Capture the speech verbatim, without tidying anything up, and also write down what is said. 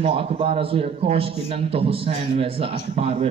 اکبر ازوی کوش کی نن تو حسین وے ز اکبر وے۔